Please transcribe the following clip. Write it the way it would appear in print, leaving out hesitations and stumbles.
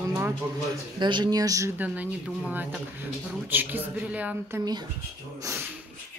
Даже неожиданно, не думала. Так, ручки с бриллиантами.